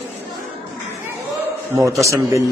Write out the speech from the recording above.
Mu'tasim.